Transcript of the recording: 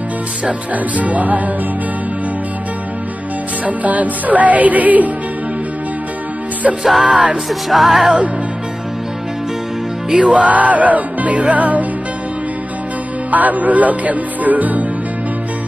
Sometimes wild, sometimes lady, sometimes a child. You are a mirror I'm looking through.